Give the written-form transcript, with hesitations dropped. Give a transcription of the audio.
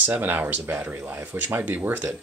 7 hours of battery life, which might be worth it.